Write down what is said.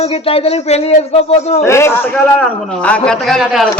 ఇట్లా అయితే నేను పెళ్లి చేసుకోపోతున్నావు. కట్టకాల అనుకున్నావా? ఆ కట్టకాల.